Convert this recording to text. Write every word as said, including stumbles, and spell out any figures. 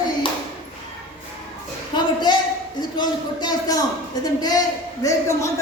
కాబట్టి ఎదుటి వాళ్ళని కొట్టేస్తాం, లేదంటే వేగంగా మాట్లాడు.